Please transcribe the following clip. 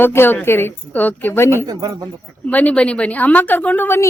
Okay okay ರೀ, okay, ಬನ್ನಿ ಬನ್ನಿ ಬನ್ನಿ ಬನ್ನಿ. ಅಮ್ಮ ಕರ್ಕೊಂಡು ಬನ್ನಿ.